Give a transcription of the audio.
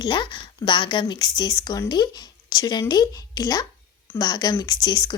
ఇలా బాగా మిక్స్ చేసుకోండి. చూడండి, ఇలా బాగా మిక్స్ చేసుకున్న.